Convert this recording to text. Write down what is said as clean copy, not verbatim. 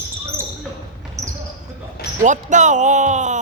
왔다, 와.